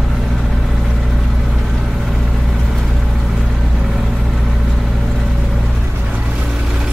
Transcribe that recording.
(no speech)